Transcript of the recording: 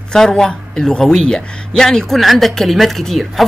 الثروة اللغوية، يعني يكون عندك كلمات كتير.